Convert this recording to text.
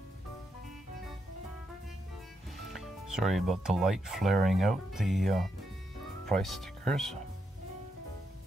Sorry about the light flaring out the price stickers.